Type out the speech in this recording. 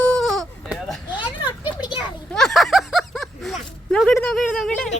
നോക്കട്ടെ നോക്കട്ടെ നോക്കട്ടെ.